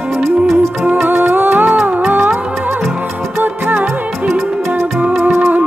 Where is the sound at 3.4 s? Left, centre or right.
Right.